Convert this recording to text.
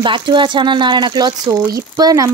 Back to our channel Narayana Cloth. So இப்போ நம்ம